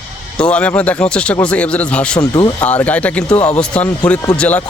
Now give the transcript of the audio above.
তো আমি আপনাদের দেখানোর চেষ্টা করছি FZS version 2। আর গাড়িটা কিন্তু অবস্থান ফরিদপুর জেলা।